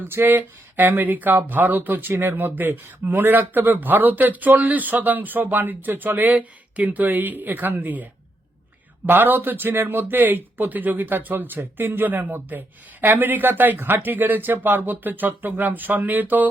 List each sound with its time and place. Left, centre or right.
0.1 s speech: right
9.0 s speech: right